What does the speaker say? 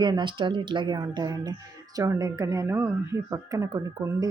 నష్టాలు ఇట్లాగే ఉంటాయండి. చూడండి, ఇంకా నేను ఈ పక్కన కొన్ని కుండీ.